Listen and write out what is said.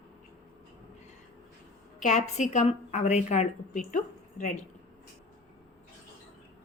Capsicum ಅವರೆಕಾಳು ಉಪ್ಪಿಟ್ಟು ready.